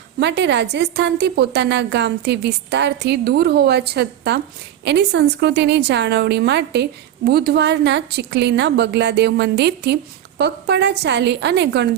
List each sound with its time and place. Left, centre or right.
0.2 s a woman's voice: right